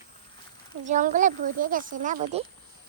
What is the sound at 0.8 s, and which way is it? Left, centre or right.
Speech, right.